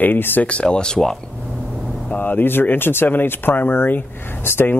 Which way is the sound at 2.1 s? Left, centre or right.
Left.